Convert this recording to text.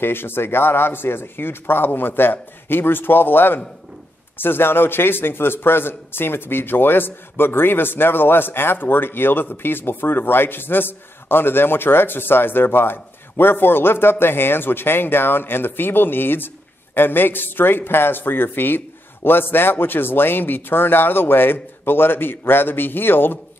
And say God obviously has a huge problem with that. Hebrews 12:11 says, now no chastening for this present seemeth to be joyous, but grievous. Nevertheless, afterward it yieldeth the peaceable fruit of righteousness unto them which are exercised thereby. Wherefore lift up the hands which hang down and the feeble knees, and make straight paths for your feet, lest that which is lame be turned out of the way, but let it be rather be healed.